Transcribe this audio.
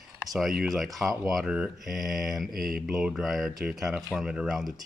So I use like hot water and a blow dryer to kind of form it around the